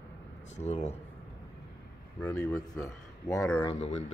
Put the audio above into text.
It's a little runny with the water on the window.